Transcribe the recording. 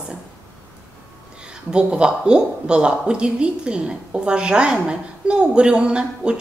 Буква У была удивительной, уважаемой, но угрюмной.